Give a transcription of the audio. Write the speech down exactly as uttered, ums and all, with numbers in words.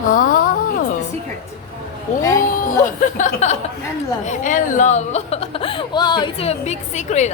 아. It's the secret. 오. And love. And love. And love. Wow, it's a big secret.